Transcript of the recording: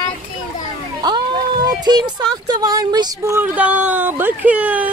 Aa, timsah da varmış burada. Bakın.